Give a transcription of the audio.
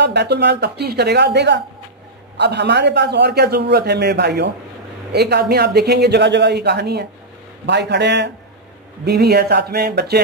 बैतुल माल तफ्तीश करेगा, देगा। अब हमारे पास और क्या जरूरत है मेरे भाइयों? एक आदमी आप देखेंगे जगह जगह ये कहानी है, भाई खड़े हैं, बीवी है साथ में, बच्चे।